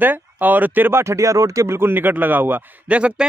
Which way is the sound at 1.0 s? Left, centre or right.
Right.